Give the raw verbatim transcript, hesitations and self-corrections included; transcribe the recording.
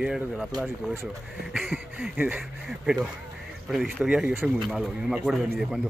De Laplace y todo eso. Pero, pero de historia yo soy muy malo, yo no me acuerdo ni de cuándo.